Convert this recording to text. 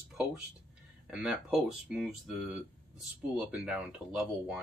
Post, and that post moves the spool up and down to level wind.